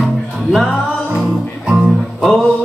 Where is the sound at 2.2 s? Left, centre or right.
Centre.